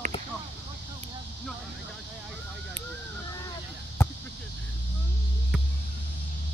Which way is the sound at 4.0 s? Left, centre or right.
Centre.